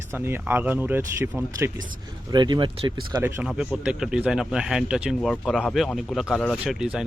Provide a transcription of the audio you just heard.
Pakistani আগানুরের chiffon three piece, readymade three piece collection হবে। প্রত্যেকটা design আপনার hand touching work করা হবে। অনেকগুলো কালার আছে, ডিজাইন।